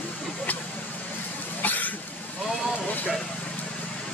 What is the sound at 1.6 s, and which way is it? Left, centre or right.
Cough, left.